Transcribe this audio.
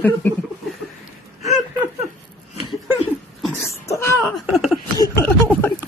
Stop! I don't like.